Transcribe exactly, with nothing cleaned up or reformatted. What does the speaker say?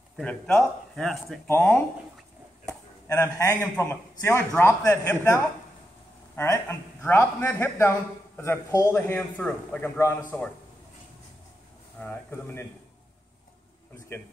Gripped up. Fantastic. Boom. And I'm hanging from it. See how I drop that hip down? All right, I'm dropping that hip down as I pull the hand through, like I'm drawing a sword. All right, because I'm a ninja. I'm just kidding.